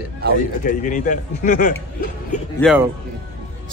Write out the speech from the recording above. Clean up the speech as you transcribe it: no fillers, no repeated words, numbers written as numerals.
Okay, you can eat that? Yo.